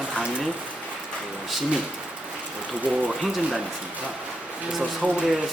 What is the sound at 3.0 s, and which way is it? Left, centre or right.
Speech, centre.